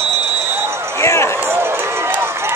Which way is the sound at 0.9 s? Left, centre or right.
Left.